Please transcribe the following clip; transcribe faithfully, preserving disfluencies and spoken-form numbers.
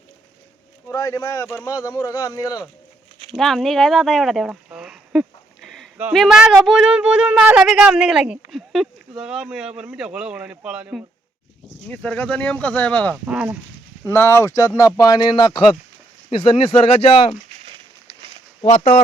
तू राहिली माझ्या पर माझा मोरा घाम निघाला ना. घाम निघायचा आता एवढा तेवढा. मी माग बोलून बोलून माझा बी घाम निघाला की. तुझा घाम निघाला पण मिठ्या खोळा होणार आणि पळाल्यावर. निसर्गाचा नियम कसा आहे बघा. हा ना. ना औषध, ना पाणी, ना खत, निसर्ग निसर्गाच्या वातावरण.